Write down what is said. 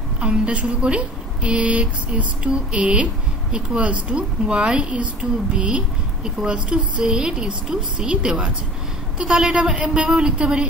আমরা শুরু করি। X is to A equals to Y is to B equals to Z is to C দেওয়া আছে। তো তাহলে এটা এভাবেও লিখতে পারি।